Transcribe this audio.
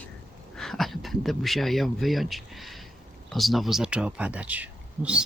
Ale będę musiała ją wyjąć, bo znowu zaczęło padać.